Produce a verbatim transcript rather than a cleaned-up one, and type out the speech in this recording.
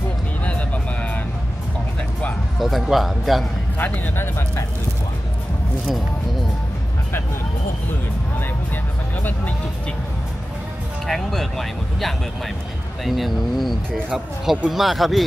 พวกนี้น่าจะประมาณสองแสนกว่า สองแสนกว่าเหมือนกัน คลาสนี้น่าจะประมาณแปดหมื่นกว่า อื้อหือ แปดหมื่นหรือหกหมื่นอะไรพวกเนี้ยครับมันก็มันมีจุกจิก แข้งเบิกใหม่หมดทุกอย่างเบิกใหม่หมดในเนี้ยครับ อืมโอเคครับ ขอบคุณมากครับพี่